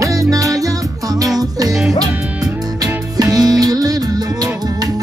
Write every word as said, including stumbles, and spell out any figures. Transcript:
When I am lost, feeling low.